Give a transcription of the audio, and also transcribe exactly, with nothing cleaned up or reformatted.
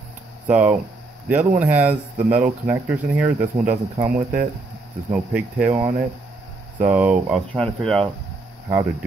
So the other one has the metal connectors in here. This one doesn't come with it. There's no pigtail on it. So I was trying to figure out how to do